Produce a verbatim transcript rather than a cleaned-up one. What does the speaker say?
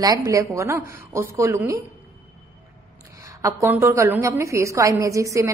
Light black होगा ना उसको लूंगी। अब कॉन्टोर कर लूंगी अपने फेस को आई मैजिक से। मैं।